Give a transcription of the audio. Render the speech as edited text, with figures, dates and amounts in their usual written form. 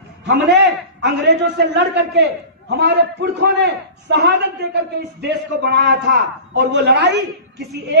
हमने अंग्रेजों से लड़ करके, हमारे पुरखों ने शहादत देकर के इस देश को बनाया था और वो लड़ाई किसी एक।